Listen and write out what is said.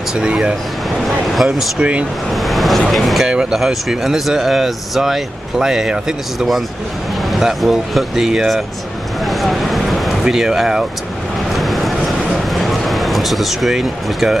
To the home screen. Okay, we're at the home screen, and there's a ZyPlayer here. I think this is the one that will put the video out onto the screen. We go